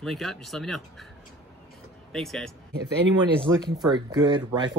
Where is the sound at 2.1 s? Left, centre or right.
Centre.